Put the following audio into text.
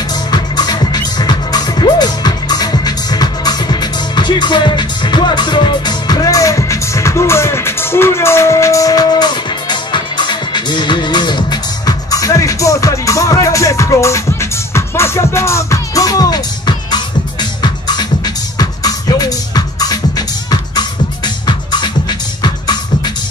5, 4, 3, 2, 1. Yeah. La risposta di Francesco Macadam, come on! Yo!